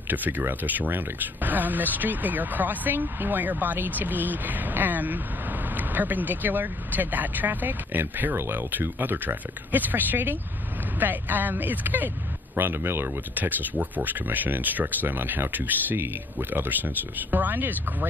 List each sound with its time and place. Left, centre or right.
0.1 s speech: right
12.5 s speech: right
13.3 s speech: right